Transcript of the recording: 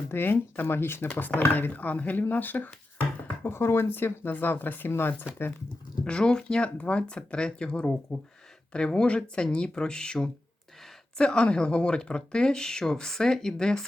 День та магічне послання від ангелів наших охоронців на завтра, 17 жовтня 2023 року. Тривожиться ні про що. Це ангел говорить про те, що все іде.